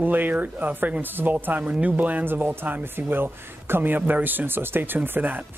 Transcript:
Layered fragrances of all time, or new blends of all time, if you will, coming up very soon. So stay tuned for that.